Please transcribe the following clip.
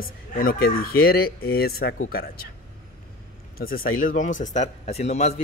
En lo que digiere esa cucaracha. Entonces ahí les vamos a estar haciendo más videos.